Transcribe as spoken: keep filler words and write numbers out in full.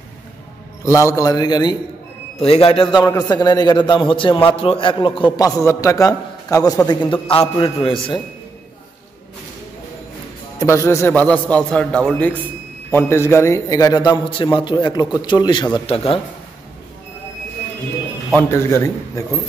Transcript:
লাল কালারের গাড়ি। তো এই গাড়িটা যদি আমার কাছ থেকে নেন, এই গাড়িটার দাম হচ্ছে মাত্র এক লক্ষ পাঁচ হাজার টাকা। কাগজপাতি কিন্তু আপডেট রয়েছে। এবার রয়েছে Bajaj Pulsar double disc on test গাড়ি। এই গাড়িটার দাম হচ্ছে মাত্র এক লক্ষ চল্লিশ হাজার টাকা, অনটেস্ট গাড়ি দেখুন।